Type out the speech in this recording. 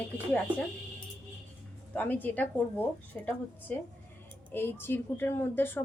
কিছুই আছে। তো আমি যেটা করব সেটা হচ্ছে এই চিরকুটের মধ্যে সব।